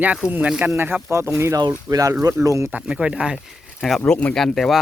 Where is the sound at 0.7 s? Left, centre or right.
Right.